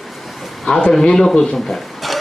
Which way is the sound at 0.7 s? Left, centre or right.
Left.